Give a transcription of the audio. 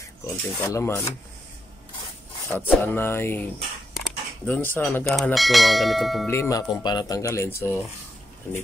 Konting kaalaman. At sana ay doon sa naghahanap ng mga ganitong problema kung paano tanggalin. So,